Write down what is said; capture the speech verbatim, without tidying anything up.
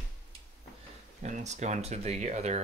And let's go into the other.